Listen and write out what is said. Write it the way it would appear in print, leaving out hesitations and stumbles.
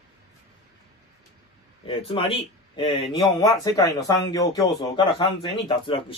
つまり、日本は世界の産業競争から完全に脱落し